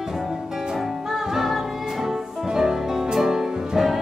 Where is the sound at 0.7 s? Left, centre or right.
Centre.